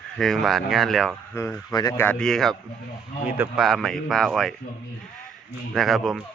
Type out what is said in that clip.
ถึงบ้านงานแล้วบรรยากาศดีครับ มีแต่ป่าไม้ป่าอ้อย นะครับผม